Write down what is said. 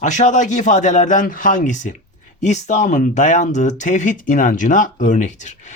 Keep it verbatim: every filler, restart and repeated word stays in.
Aşağıdaki ifadelerden hangisi İslam'ın dayandığı tevhid inancına örnektir?